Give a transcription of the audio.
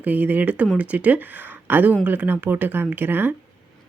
இதை எடுத்து முடிச்சுட்டு அது உங்களுக்கு நான் போட்டு காமிக்கிறேன்.